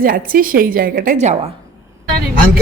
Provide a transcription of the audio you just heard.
যাচ্ছি সেই জায়গাটায় যাওয়া।